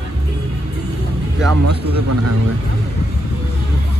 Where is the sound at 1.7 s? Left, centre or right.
Right.